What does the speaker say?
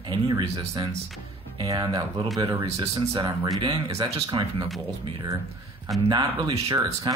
Any resistance. And that little bit of resistance that I'm reading, is that just coming from the voltmeter? I'm not really sure. It's kind